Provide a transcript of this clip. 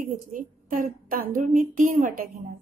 घेतली तर तांदूळ मी 3 वाट्या घेणार.